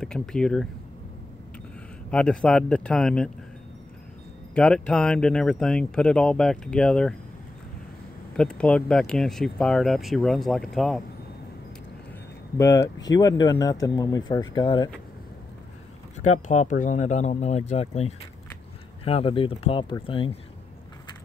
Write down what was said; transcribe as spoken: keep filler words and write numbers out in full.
The computer. I decided to time it. Got it timed and everything. Put it all back together. Put the plug back in. She fired up. She runs like a top. But she wasn't doing nothing when we first got it. It's got poppers on it. I don't know exactly how to do the popper thing.